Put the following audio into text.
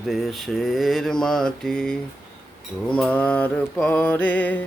দেশের মাটি তোমার পরে।